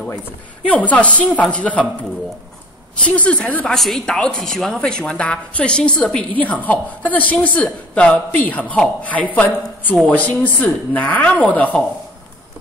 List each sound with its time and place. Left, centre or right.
0.7 s speech: centre
3.0 s speech: centre
3.7 s speech: centre